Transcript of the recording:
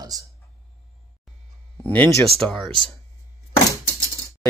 Ninja Stars.